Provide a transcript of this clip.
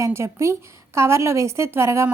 అని చెప్పి కవర్లో వేస్తే త్వరగా.